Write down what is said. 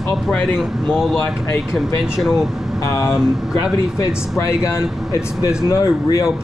Operating more like a conventional gravity-fed spray gun. There's no real